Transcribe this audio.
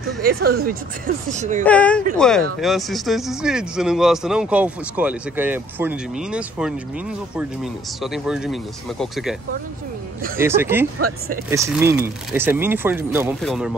Esses são os vídeos que você assiste no YouTube. É, ué, eu assisto esses vídeos, você não gosta não? Qual escolhe? Você quer forno de Minas, forno de Minas ou forno de Minas? Só tem forno de Minas, mas qual que você quer? Forno de Minas. Esse aqui? Pode ser. Esse mini. Esse é mini forno de Minas. Não, vamos pegar o normal.